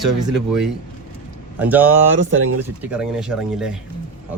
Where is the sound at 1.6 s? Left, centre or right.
Centre.